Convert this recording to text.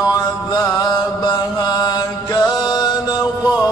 عذابها كان.